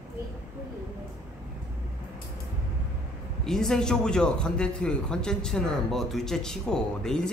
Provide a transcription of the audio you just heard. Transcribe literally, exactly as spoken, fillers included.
ผู้หญิง 인생 쇼부죠. 컨텐츠, 컨텐츠는 뭐 둘째 치고 내 인생.